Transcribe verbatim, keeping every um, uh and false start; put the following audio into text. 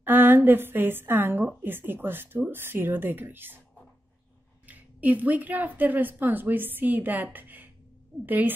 And the phase angle is equals to zero degrees. If we graph the response, we see that there is